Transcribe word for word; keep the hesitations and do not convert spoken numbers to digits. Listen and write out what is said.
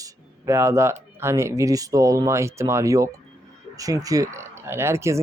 Veya da hani virüslü olma ihtimali yok. Çünkü yani herkesin